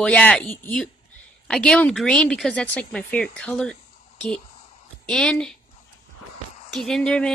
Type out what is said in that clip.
Well, yeah, I gave him green because that's like my favorite color. Get in. Get in there, man.